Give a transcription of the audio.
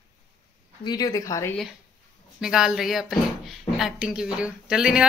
Video दिखा रही है, निकाल रही है अपनी एक्टिंग की वीडियो। जल्दी निकाल।